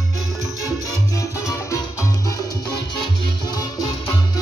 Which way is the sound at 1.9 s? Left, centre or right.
Left.